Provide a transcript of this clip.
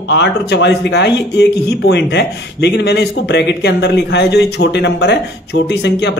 8 और 44 लिखा है, ये एक ही पॉइंट है, लेकिन मैंने इसको ब्रैकेट के अंदर लिखा है। जो ये छोटे नंबर है, छोटी संख्या।